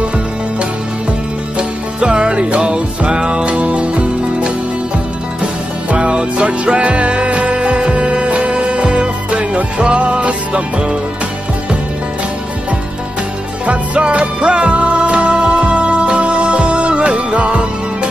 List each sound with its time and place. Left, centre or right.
1.6 s music: right
13.7 s music: right